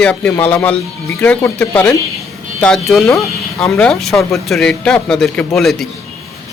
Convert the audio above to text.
আপনি মালামাল বিক্রয় করতে পারেন, তার জন্য আমরা সর্বোচ্চ রেটটা আপনাদেরকে বলে দিই।